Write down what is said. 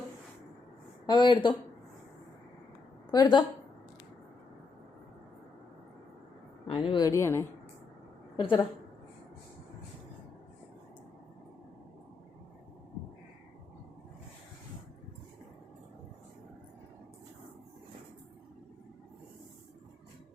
അവ എടുത്തോ, പോയെടുത്തോ. അവന് പേടിയാണേ. എടുത്തടാ.